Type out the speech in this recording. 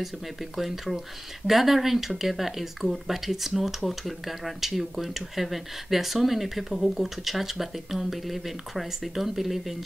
You may be going through. Gathering together is good, but it's not what will guarantee you going to heaven. There are so many people who go to church, but they don't believe in Christ. They don't believe in